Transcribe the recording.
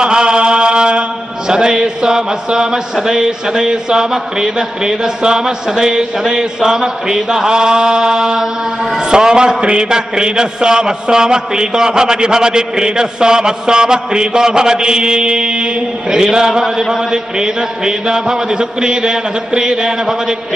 शतैः सोमः सोमः शतैः शतैः सोमः क्रीतः क्रीतः सोमः शतैः शतैः सोमः क्रीतः। सोमः क्रीतः क्रीतः सोमः सोमः क्रीतो भवति भवति क्रीतः सोमः सोमः क्रीतो भवति। क्रीडा भवति भवति क्रीतः क्रीडा भवति सुक्रीदेन सुक्रीदेन भवति।